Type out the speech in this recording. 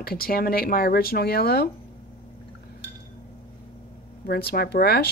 Contaminate my original yellow. Rinse my brush.